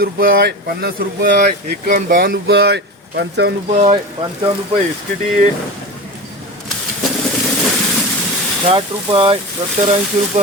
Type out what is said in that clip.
रुपये, 50 रुपये, 51, 52 रुपये, 55 रुपये, 55 रुपये SKT. 60 रुपये, 70, 80 रुपये.